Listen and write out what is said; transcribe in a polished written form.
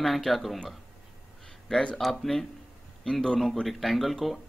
मैं क्या करूँगा गाइज, आपने इन दोनों को, रेक्टेंगल को।